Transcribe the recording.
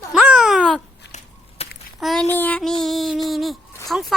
มาก เออนี่ฮะนี่นี่นี่ท้องฟ้า